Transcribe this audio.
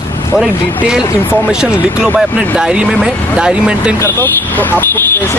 और एक detail information लिख लो भाई अपने डायरी में। मैं डायरी मेंटेन करता हूँ तो आपको भी वैसे।